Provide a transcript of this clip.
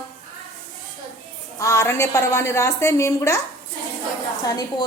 ఆ అరణ్య పర్వాన్ని రాస్తే మేము కూడా చనిపో.